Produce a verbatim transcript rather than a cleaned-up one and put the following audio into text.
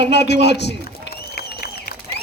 அண்ணா திமுக ஆட்சி.